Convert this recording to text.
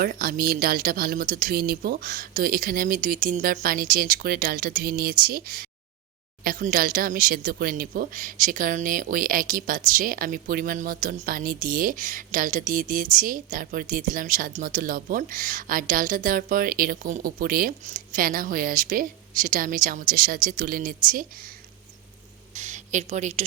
আমি ডালটা ভালো মতো ধুয়ে নিব। তো এখানে আমি 2-3 বার পানি চেঞ্জ করে ডালটা ধুয়ে নিয়েছি। এখন ডালটা আমি সেদ্ধ করে নিব। সে কারণে ওই একই পাত্রে আমি পরিমাণ মতন পানি দিয়ে ডালটা দিয়ে দিয়েছি। তারপর দিয়ে দিলাম স্বাদ মতো লবণ। আর ডালটা দেওয়ার পর এরকম উপরে ফেনা হয়ে আসবে, সেটা আমি চামচের সাহায্যে তুলে নিচ্ছি। এরপর একটু